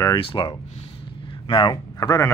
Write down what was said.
Very slow. Now, I've read